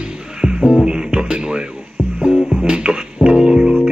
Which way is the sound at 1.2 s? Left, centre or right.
Right.